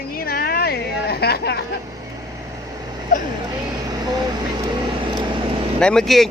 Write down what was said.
อย่างนี้นะ ในเมื่อกี้เอง